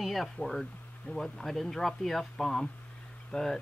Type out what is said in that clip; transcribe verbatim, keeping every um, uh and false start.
The F word. It wasn't, I didn't drop the F-bomb, but.